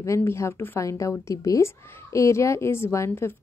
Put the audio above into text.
We have to find out the base. Area is 150.